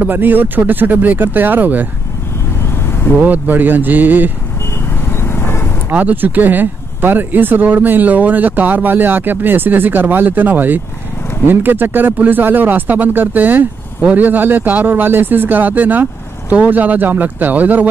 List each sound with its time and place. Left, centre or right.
0.0 s speech: right
3.2 s speech: right
5.0 s music: left
5.9 s speech: right